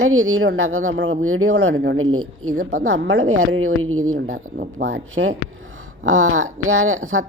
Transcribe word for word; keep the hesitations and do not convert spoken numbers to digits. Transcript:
രീതിയിലുണ്ടാക്കുന്ന നമ്മൾ വീഡിയോകൾ കണ്ടിട്ടുണ്ടല്ലേ. ഇതിപ്പം നമ്മൾ വേറൊരു ഒരു രീതിയിലുണ്ടാക്കുന്നു. പക്ഷേ ഞാൻ.